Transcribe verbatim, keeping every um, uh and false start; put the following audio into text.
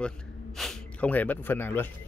Luôn, không hề mất một phân nào luôn.